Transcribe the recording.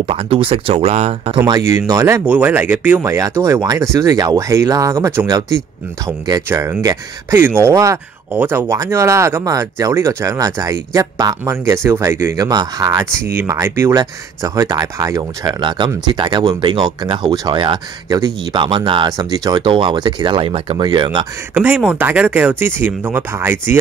闆都識做啦。同埋原來咧，每位嚟嘅錶迷啊，都係玩一個小小遊戲啦。咁啊，仲有啲唔同嘅獎嘅，譬如我啊，我就玩咗啦，咁啊有呢個獎啦，就係100蚊嘅消費券，咁啊下次買錶呢，就可以大派用場啦。咁唔知大家會唔會比我更加好彩啊？有啲200蚊啊，甚至再多啊，或者其他禮物咁樣樣啊。咁希望大家都繼續支持唔同嘅牌子。